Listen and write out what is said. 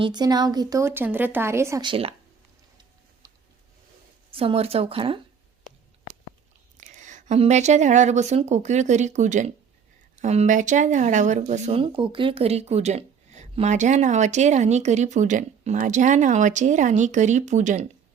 मीच नाव घेतो चंद्र तारे साक्षीला. समोरचा उखाणा. आंब्याच्या झाडावर बसून कोकिळ करी कूजन. आंब्याच्या झाडावर बसून कोकिळ करी कूजन. माझ्या नावाचे राणी करी पूजन. माझ्या नावाचे राणी करी पूजन.